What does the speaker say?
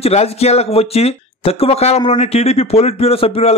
రాజకీయాలకు వచ్చి తక్కువ కాలంలోనే TDP polit bureau సభ్యురాలు.